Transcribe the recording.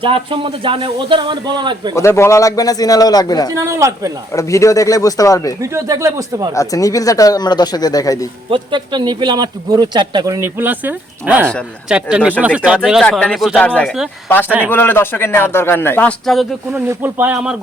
জাত সম্বন্ধে জানে, ওদের আমার বলা লাগবে না। ওদের বলা লাগবে না, চিনালেও লাগবে না, চিনানো লাগবে না, ওরা ভিডিও দেখলে বুঝতে পারবে। ভিডিও দেখলে বুঝতে পারবে। আচ্ছা, নিপিল যেটা আমরা দর্শকদের দেখাই দিই। প্রত্যেকটা নিপিল আমার গরুর চারটা করে নিপুল আছে। হ্যাঁ, মাশাআল্লাহ। দর্শক চারটা নিপুল আছে, চার দেখতে পাচ্ছেন, জায়গায় চারটা নিপুল চার জায়গায়। ছিটানো আছে। পাঁচটা নিপুল হলে দর্শকের নেওয়ার দরকার নাই। পাঁচটা যদি কোনো নিপুল পায় আমার।